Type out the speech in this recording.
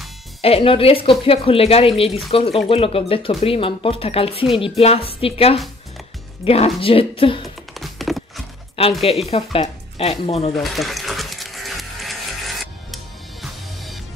E non riesco più a collegare i miei discorsi con quello che ho detto prima. Un portacalzini di plastica, gadget. Anche il caffè è monodose.